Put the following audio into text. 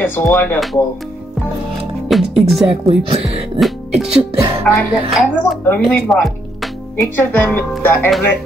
It's wonderful. Exactly. It's just... And everyone only like each of them that ever.